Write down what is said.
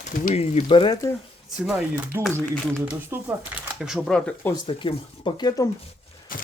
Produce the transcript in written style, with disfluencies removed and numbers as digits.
Ви її берете, ціна її дуже і дуже доступна. Якщо брати ось таким пакетом.